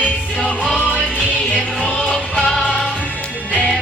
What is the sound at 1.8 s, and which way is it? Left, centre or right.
Music, left.